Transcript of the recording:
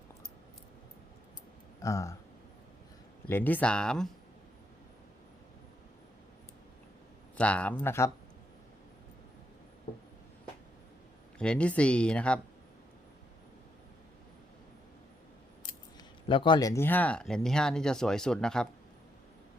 เหรียญที่3 3นะครับ เหรียญที่4นะครับ แล้วก็เหรียญที่5เหรียญที่5นี่จะสวยสุดนะครับ